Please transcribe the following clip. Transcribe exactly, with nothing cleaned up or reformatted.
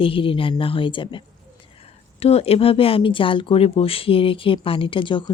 তেহেরি রান্না হয়ে যাবে। তো এভাবে আমি জাল করে বসিয়ে রেখে পানিটা যখন